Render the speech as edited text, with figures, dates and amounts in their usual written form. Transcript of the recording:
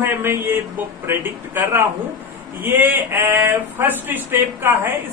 है मैं ये वो प्रेडिक्ट कर रहा हूं, ये फर्स्ट स्टेप का है।